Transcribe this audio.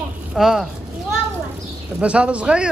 والله. بس هذا صغير.